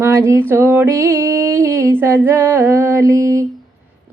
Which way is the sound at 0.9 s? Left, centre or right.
Right.